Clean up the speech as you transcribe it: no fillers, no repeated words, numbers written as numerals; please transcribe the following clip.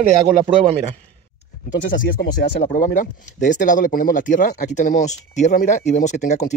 Le hago la prueba, mira. Entonces así es como se hace la prueba, mira. De este lado le ponemos la tierra, aquí tenemos tierra, mira, y vemos que tenga continuidad.